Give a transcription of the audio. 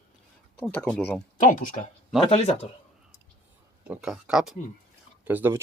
Tą taką dużą. Tą puszkę. No. Katalizator. To kat? To jest do